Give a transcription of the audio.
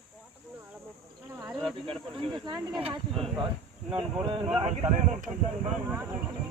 இன்னொன்று போடு, இன்னொன்று தலைவர்.